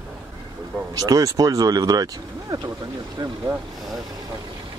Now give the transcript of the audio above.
Что использовали в драке? Ну, этого-то нет, темп, да, а это так.